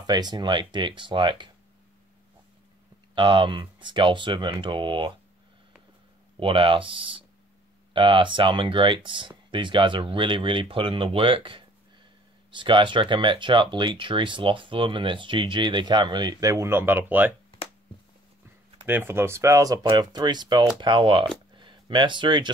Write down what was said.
Facing like decks like Skull Servant or what else? Salamangreats. These guys are really, really put in the work. Sky Striker matchup, Leechery, Slothlum, and that's GG. They can't really, they will not be able to play. Then for those spells, I play off 3 Spell Power Mastery, just